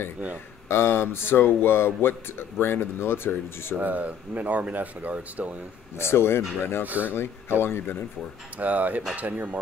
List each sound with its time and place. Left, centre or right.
0.7 s speech: left
3.7 s speech: right
5.9 s speech: left
6.9 s speech: right
7.6 s speech: left
8.5 s speech: right